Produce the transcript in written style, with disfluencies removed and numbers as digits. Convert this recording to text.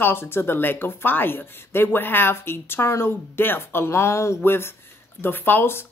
Tossed into the lake of fire. They will have eternal death along with the false